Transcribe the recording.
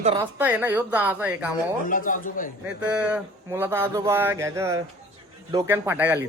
रस्ता आहे ना, ह्योच जायचा आहे कामावर, नाही तर मुलाचा आजोबा घ्यायचा डोक्यान फाट्या घाली.